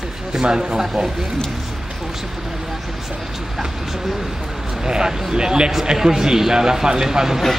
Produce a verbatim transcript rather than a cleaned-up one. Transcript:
Che manca un po'. Bene, forse potrebbe anche essere accettato, solo Eh, le- le- è così, la, la fa- le fanno un po'